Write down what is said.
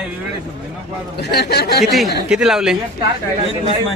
किती किती लावले?